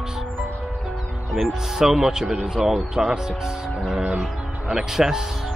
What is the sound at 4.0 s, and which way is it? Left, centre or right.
Music, right.